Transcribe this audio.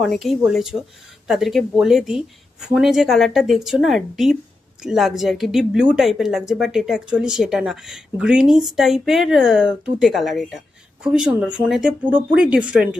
অনেকেই বলেছো, তাদেরকে বলে দিই, ফোনে যে কালারটা দেখছো না, ডিপ লাগছে আর কি, ডিপ ব্লু টাইপের লাগছে, বাট এটা অ্যাকচুয়ালি সেটা না, গ্রিনিশ টাইপের তুতে কালার। এটা খুবই সুন্দর, ফোনেতে পুরোপুরি ডিফারেন্ট।